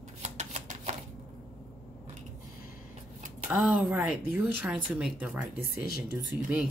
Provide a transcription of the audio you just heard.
All right, you're trying to make the right decision due to you being